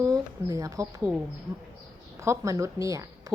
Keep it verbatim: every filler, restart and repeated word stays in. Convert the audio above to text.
เหนือภพภูมิ ภพมนุษย์เนี่ย